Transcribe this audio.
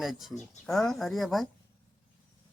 જ છીએ. હા હરિયાભાઈ.